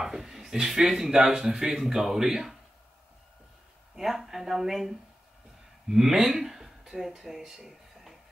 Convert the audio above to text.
Is 14.014 calorieën. Ja, en dan min. Min 2275.